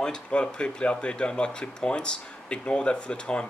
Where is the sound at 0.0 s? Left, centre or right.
Centre.